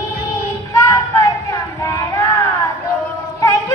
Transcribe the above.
का परचम लहरा दो। Thank you.